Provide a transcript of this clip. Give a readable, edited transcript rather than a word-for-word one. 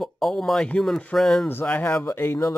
all my human friends? I have another